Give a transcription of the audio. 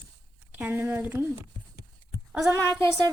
Kendimi öldüreyim mi? O zaman arkadaşlar.